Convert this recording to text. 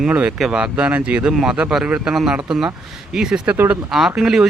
ഒക്കെ വാഗ്ദാനം ചെയ്ത് മതപരിവർത്തനം നടത്തുന്ന ഈ സിസ്റ്റത്തോട് ആർക്കെങ്കിലും.